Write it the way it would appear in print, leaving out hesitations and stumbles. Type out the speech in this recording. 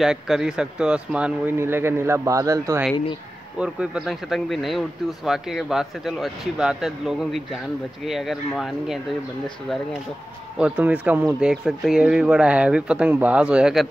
Check कर ही सकते हो, आसमान वही नीले का नीला, बादल तो है ही नहीं और कोई पतंग शतंग भी नहीं उड़ती उस वाक़े के बाद से। चलो अच्छी बात है, लोगों की जान बच गई, अगर मान गए तो ये बंदे सुधर गए तो। और तुम इसका मुंह देख सकते हो, ये भी बड़ा हैवी पतंग बाज होया करता।